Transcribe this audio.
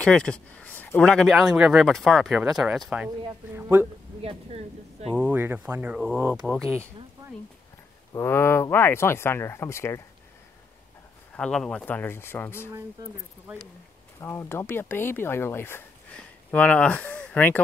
curious because we're not going to be, I don't think we're going very much far up here, but that's all right. That's fine. Well, we have to remember that we got to turn just a second. Oh, hear the thunder. Oh, pokey. Not funny. Oh, why? It's only thunder. Don't be scared. I love it when it thunders and storms. Don't mind thunder, it's lightning. Oh, don't be a baby all your life. You want a raincoat?